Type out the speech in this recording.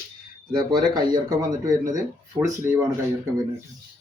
അതേപോലെ കയ്യിറക്കം വന്നിട്ട് വരുന്നത് ഫുൾ സ്ലീവാണ് കയ്യിറക്കം വരുന്നത്.